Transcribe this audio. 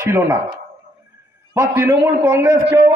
ছিল না, বা তৃণমূল কংগ্রেসকেও।